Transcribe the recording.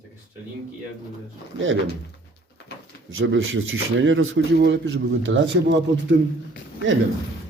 Takie szczelinki jakby, wiesz. Nie wiem. Żeby się ciśnienie rozchodziło lepiej, żeby wentylacja była pod tym. Nie wiem.